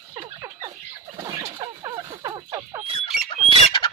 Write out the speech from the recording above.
(no speech)